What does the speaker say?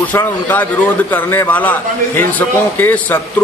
उनका विरोध करने वाला हिंसकों के शत्रु।